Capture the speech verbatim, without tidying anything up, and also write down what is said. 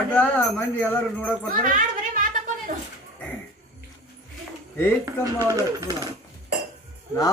ಮಂದಿ ಎಲ್ಲರೂ ನೋಡಕ್ ಬರ್ತಾರೆ. ಹಾಡು ಬರೀ ಮಾತಕ್ಕೋ ನೀನು. ಏ ತಮ್ಮ ಲಕ್ಷ್ಮಣ.